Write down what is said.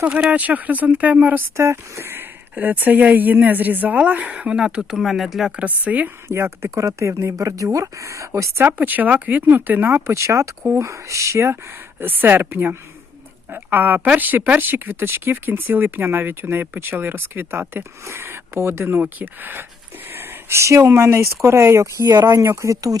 Гаряча хризантема росте. Це я її не зрізала. Вона тут у мене для краси, як декоративний бордюр. Ось ця почала квітнути на початку ще серпня. А перші квіточки в кінці липня навіть у неї почали розквітати поодинокі. Ще у мене із корейок є ранньоквітуча.